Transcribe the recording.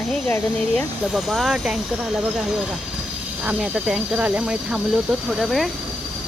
आहे garden area. बाबा, tanker आला बघा. हे बघा, आम्ही आता टँकर आल्यामुळे थांबलो होतो थोडा वेळ.